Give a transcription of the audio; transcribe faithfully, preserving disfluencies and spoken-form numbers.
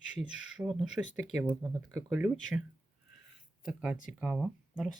Чи що? Ну, щось таке, от воно таке колюче. Така цікава.